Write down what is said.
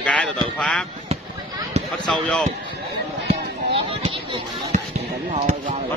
Cái từ từ phát. Hít sâu vô.